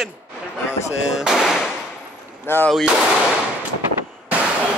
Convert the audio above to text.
You know what I'm saying? Now we.